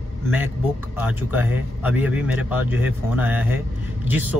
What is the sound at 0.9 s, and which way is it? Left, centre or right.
Speech, centre.